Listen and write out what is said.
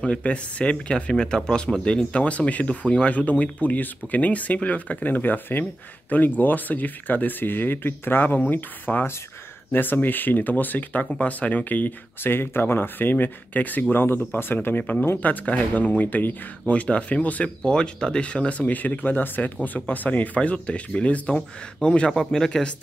Ele percebe que a fêmea está próxima dele, então essa mexida do furinho ajuda muito por isso, porque nem sempre ele vai ficar querendo ver a fêmea, então ele gosta de ficar desse jeito e trava muito fácil nessa mexida. Então você que está com o passarinho que aí, você quer que trava na fêmea, quer que segurar a onda do passarinho também para não estar descarregando muito aí longe da fêmea, você pode estar deixando essa mexida que vai dar certo com o seu passarinho. E faz o teste, beleza? Então vamos já para a primeira questão.